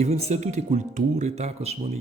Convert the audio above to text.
І в Інституті культури також вони.